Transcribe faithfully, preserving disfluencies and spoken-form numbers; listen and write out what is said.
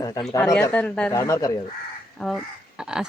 അറിയാത്തവരുണ്ടായിരുന്നു. കാണുന്നവർക്കറിയാം. അപ്പം.